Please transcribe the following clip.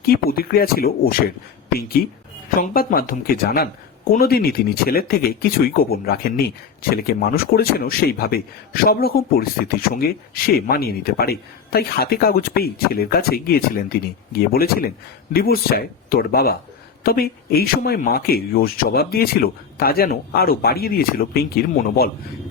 কি প্রতিক্রিয়া ছিল ওশের? পিঙ্কি সংবাদ মাধ্যমকে জানান, কোনোদিনই তিনি ছেলের থেকে কিছুই গোপন রাখেননি। ছেলেকে মানুষ করেছেনও সেইভাবে। সব রকম পরিস্থিতির সঙ্গে সে মানিয়ে নিতে পারে। তাই হাতে কাগজ পেয়েই ছেলের কাছে গিয়েছিলেন তিনি। গিয়ে বলেছিলেন, ডিভোর্স চায় তোর বাবা। তবে এই সময় মাকে ইয়োশ জবাব দিয়েছিল, তা যেন আরো বাড়িয়ে দিয়েছিল পিঙ্কির মনোবল।